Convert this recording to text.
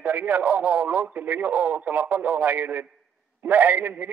Daryeel ahoo loo sameeyo oo samafal oo hay-adeed ma aynan helin.